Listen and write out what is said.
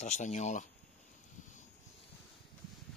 Stagnola.